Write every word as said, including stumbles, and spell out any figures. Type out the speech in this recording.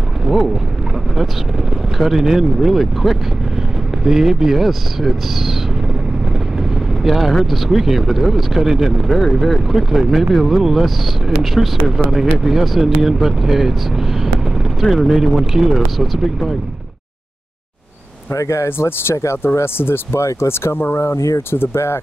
Whoa, that's cutting in really quick. The A B S, it's, yeah, I heard the squeaking, but it was cutting in very, very quickly. Maybe a little less intrusive on the A B S Indian, but hey, it's three hundred eighty-one kilos, so it's a big bike. All right, guys, let's check out the rest of this bike. Let's come around here to the back.